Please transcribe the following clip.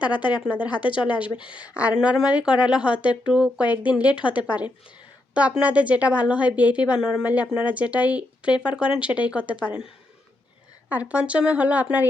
তাড়াতাড়ি আপনাদের হাতে চলে আসবে। আর নর্মালি করালে হয়তো একটু কয়েকদিন লেট হতে পারে। তো আপনাদের যেটা ভালো হয়, ভিআইপি বা নর্মালি, আপনারা যেটাই প্রেফার করেন সেটাই করতে পারেন। আর পঞ্চমে হলো আপনার।